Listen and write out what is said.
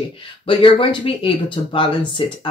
But you're going to be able to balance it.